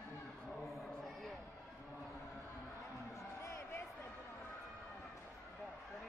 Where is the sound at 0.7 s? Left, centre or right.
Centre.